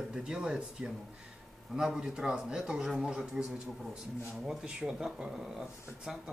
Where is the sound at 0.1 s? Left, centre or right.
Centre.